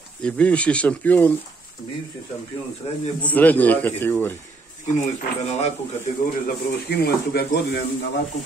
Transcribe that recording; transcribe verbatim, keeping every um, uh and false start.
I bivši šampion Bivši šampion srednje, budući srednje lake. kategorije. Skinuli smo ga na laku kategoriju, zapravo skinule su ga godine na laku.